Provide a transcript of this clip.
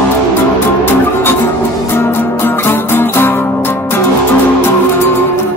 (no speech)